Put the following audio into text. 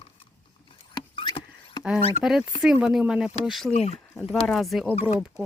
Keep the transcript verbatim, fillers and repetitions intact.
Е, Перед цим вони у мене пройшли два рази обробку.